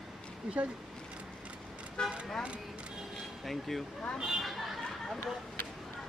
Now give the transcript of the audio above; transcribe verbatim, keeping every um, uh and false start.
Isha ji. Ma'am. Thank you. Ma'am.